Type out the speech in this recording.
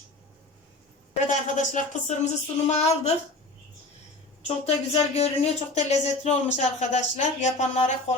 Evet arkadaşlar, kısırımızı sunuma aldık. Çok da güzel görünüyor. Çok da lezzetli olmuş arkadaşlar. Yapanlara kolay.